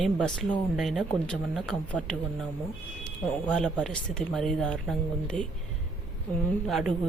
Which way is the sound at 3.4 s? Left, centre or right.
Centre.